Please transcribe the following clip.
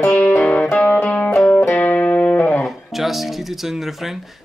Včasih kitico in refren.